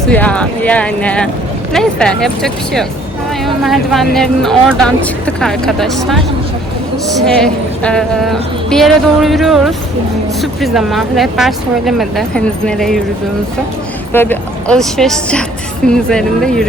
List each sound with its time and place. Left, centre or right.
0.1 s speech: centre
14.1 s speech: centre